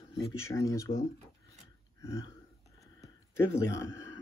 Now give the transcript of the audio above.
Maybe shiny as well. Vivillon.